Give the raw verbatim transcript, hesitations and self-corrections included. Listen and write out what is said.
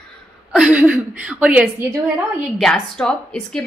और यस, ये जो है ना ये गैस स्टॉप, इसके।